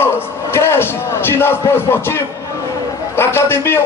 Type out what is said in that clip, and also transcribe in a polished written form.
Creches, ginásio poliesportivo, academia.